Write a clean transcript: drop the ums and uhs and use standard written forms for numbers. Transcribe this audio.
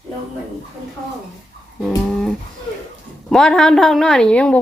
นมเหมือนคนท้อง บ่ท้องน้อยนี่ยังบ่